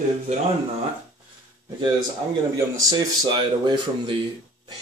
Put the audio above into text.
That I'm not, because I'm going to be on the safe side away from the